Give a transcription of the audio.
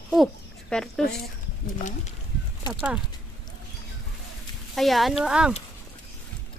Spertus. Gimana? Apa? Aya anu ang.